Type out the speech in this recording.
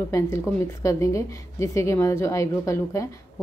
Pencil को mix कर देंगे, जिससे कि हमारा जो आईब्रो का लुक है।